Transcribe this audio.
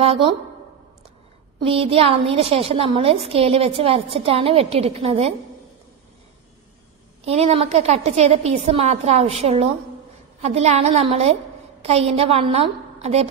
ഭാഗവും വീതി അളന്നതിന് ശേഷം നമ്മൾ സ്കെയില് വെച്ച് വരച്ചിട്ടാണ് വെട്ടിയെടുക്കുന്നത്. ഇനി നമുക്ക് കട്ട് ചെയ്ത പീസ് മാത്രമേ ആവശ്യമുള്ളൂ. അതിലാണ് നമ്മൾ കൈയിന്റെ വണ്ണം അതേപോലെ.